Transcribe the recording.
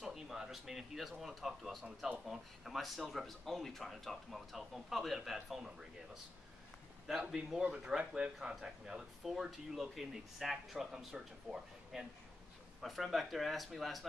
Email address, meaning he doesn't want to talk to us on the telephone, and my sales rep is only trying to talk to him on the telephone, probably had a bad phone number he gave us. That would be more of a direct way of contacting me. I look forward to you locating the exact truck I'm searching for. And my friend back there asked me last night,